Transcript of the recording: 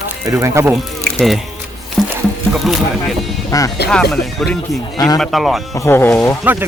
ไปดูกันครับผม โอเค กับลูกมะเขือเทศ อ่ะ ข้ามมาเลย Golden King กินมาตลอด โอ้โห นอกจาก